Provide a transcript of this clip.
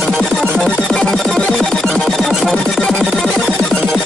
(no speech)